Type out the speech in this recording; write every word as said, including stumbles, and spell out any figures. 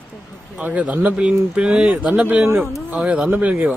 Okay, धन्न plain धन्न plain. Okay, धन्न प्लेन के।